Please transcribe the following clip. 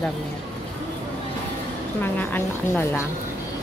Damit. Mga ano-ano lang.